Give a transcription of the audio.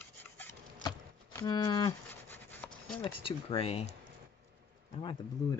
That looks too gray. I want the blue.